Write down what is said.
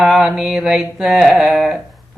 நிறைத்த.